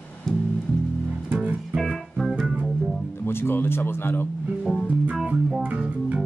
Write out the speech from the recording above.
What you call the treble's not up.